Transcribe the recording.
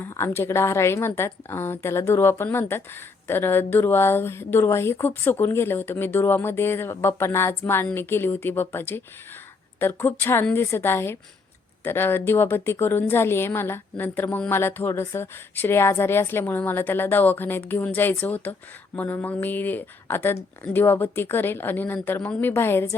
आमच्या इकडं हराळी म्हणतात, त्याला दुर्वा पण म्हणतात. तर दुर्वाही खूप सुकून गेलं होतं. मी दुर्वामध्ये बाप्पांना आज मांडणी केली होती बाप्पाची, तर खूप छान दिसत आहे. तर दिवाबत्ती करून झाली आहे मला. नंतर मग मला थोडंसं श्रेय आजारी असल्यामुळे मला त्याला दवाखान्यात घेऊन जायचं होतं, म्हणून मग मी आता दिवाबत्ती करेल आणि नंतर मग मी बाहेर.